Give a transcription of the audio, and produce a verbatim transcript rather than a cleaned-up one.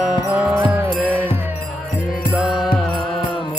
Hare Hare Rama.